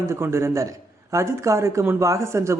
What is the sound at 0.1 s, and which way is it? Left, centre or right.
Speech, right.